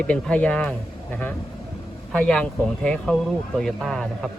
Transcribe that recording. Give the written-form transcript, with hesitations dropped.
เป็นผ้ายางนะฮะ ผ้ายางของแท้เข้ารูปโตโยต้านะครับ